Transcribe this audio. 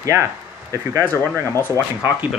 Yeah, if you guys are wondering, I'm also watching hockey, but